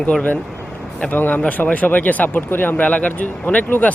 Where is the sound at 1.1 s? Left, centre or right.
Left.